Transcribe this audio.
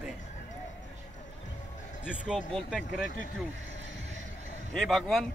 जिसको बोलते हैं ग्रेटिट्यूड। हे भगवान।